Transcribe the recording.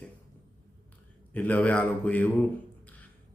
એટલે હવે આ લોકો એવું.